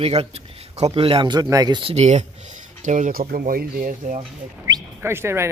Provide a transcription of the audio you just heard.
We got a couple of lambs with maggots today. There was a couple of mild days there. Christ, they ran.